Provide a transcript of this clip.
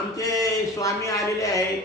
आमचे स्वामी आलेले आहेत.